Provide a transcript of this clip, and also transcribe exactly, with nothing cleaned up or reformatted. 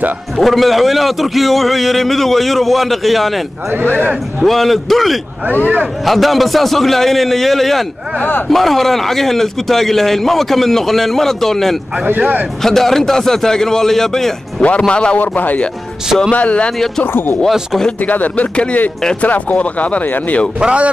War madaxweynaha Turkiga wuxuu yidhi Midowga Yurub waana khiyaaneen, waana dulli. Haddaanba saas ognahay inayna yeelayaan, mar horaan cagaheenna isku taagi lahayn, maba ka mid noqonneen, mana doonneen. Hadda arrintaasaa taagan, waa la yaaban yahay. Waar maadaa warbahaya? Somaliland iyo Turkigu waa isku xidig adeer, mar keliyay ictiraafka wada qaadanayaan niyow.